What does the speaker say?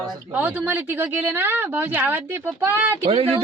अहो, तुम्हाला तिघं गेले ना भाऊजी, आवाज दे पप्पा तिकडे.